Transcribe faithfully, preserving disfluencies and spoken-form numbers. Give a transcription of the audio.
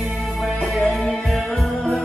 Về anh nhớ.